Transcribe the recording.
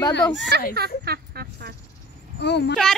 Babo. Oh my.